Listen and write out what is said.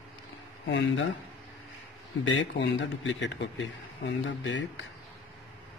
On the back on the duplicate copy, on the back.